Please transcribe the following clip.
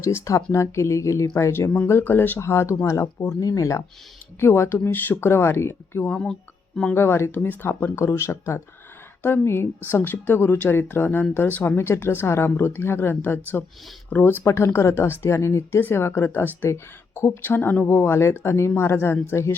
स्थापना केली गेली पाहिजे. मंगल कलश हा तुम्हाला पौर्णिमेला किंवा तुम्ही शुक्रवारी किंवा मग मंगळवारी तुम्ही स्थापन करू शकतात. तर मी संक्षिप्त गुरुचरित्र, नंतर स्वामीचरित्र सारामृत ह्या ग्रंथाचं रोज पठण करत असते आणि नित्यसेवा करत असते. खूप छान अनुभव आलेत आणि महाराजांचं हे.